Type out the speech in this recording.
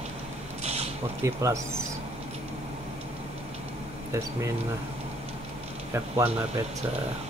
40 plus. That means F1 a bit.